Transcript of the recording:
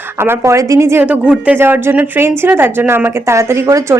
আমার পরের দিনই যেহেতু ঘুরতে যাওয়ার জন্য ট্রেন ছিল, তার জন্য আমাকে তাড়াতাড়ি করে চলে।